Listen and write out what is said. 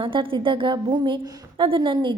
ಮಾತಾಡ್ತಿದ್ದಾಗ ಭೂಮಿ ಅದು ನನ್ನ.